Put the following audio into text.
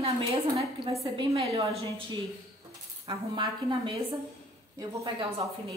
Na mesa, né? Porque vai ser bem melhor a gente arrumar aqui na mesa. Eu vou pegar os alfinetes.